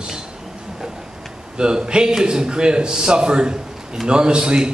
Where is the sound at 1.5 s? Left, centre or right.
Right.